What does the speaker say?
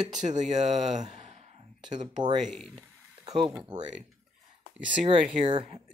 To the braid, the Cobra braid. You see right here,